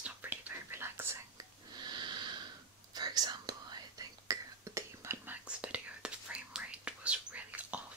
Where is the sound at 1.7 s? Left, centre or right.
Right.